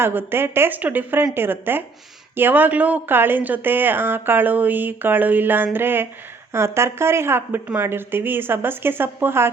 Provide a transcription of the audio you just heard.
ಆಗುತ್ತೆ, taste different ಇರುತ್ತೆ. ಯಾವಾಗಲೂ ಕಾಳಿನ ಜೊತೆ ಆ ಕಾಳು ಈ ಕಾಳು ಇಲ್ಲ ಅಂದರೆ ತರಕಾರಿ ಹಾಕಿಬಿಟ್ಟು ಮಾಡಿರ್ತೀವಿ. ಸಬ್ಬಸಿಗೆ ಸೊಪ್ಪು ಹಾಕಿ.